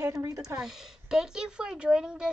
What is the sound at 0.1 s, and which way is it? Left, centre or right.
Speech, right.